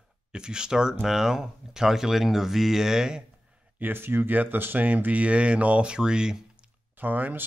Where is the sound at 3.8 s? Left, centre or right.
Right; by 6.4 s centre.